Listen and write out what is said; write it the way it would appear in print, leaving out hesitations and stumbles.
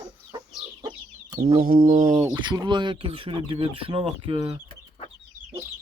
Allah Allah. Uçurdular herkesi şöyle dibe. Şuna bak ya.